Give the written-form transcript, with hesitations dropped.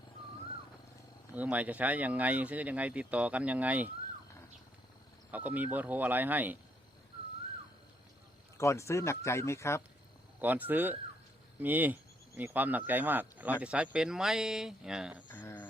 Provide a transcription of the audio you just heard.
มือใหม่จะใช้ยังไงซื้อยังไงติดต่อกันยังไง เขาก็มีเบอร์โทรอะไรให้ ก่อนซื้อหนักใจไหมครับ ก่อนซื้อมีความหนักใจมาก เราจะใช้เป็นไหม